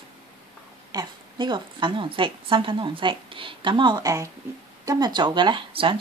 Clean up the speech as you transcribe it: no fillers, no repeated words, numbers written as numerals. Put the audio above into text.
F 呢個粉紅色，深粉紅色。咁我今日做嘅咧，想。